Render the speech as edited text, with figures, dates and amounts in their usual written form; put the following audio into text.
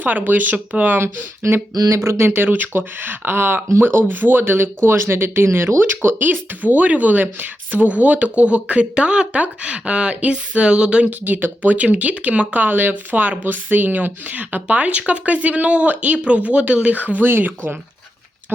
Фарбою, щоб не бруднити ручку, ми обводили кожної дитини ручку і створювали свого такого кита, так, із ладоньки діток. Потім дітки макали фарбу синю пальчика вказівного і проводили хвильку.